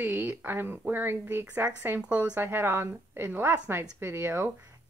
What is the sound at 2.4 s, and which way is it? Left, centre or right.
A woman's voice, right.